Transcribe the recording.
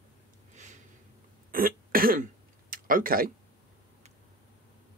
Okay.